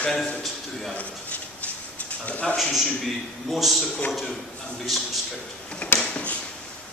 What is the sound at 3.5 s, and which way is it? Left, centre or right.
Speech, centre.